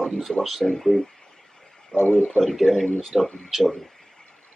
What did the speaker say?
We used to watch the same group. Like we'd play the game and stuff with each other.